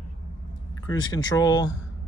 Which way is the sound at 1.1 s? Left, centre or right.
Centre.